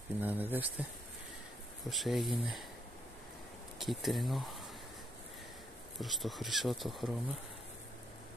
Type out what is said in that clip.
Να δέστε πως έγινε κίτρινο προς το χρυσό το χρώμα.